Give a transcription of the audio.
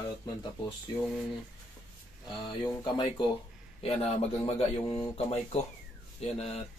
Man tapos yung kamay ko, yan na magang-maga yung kamay ko. Yan at.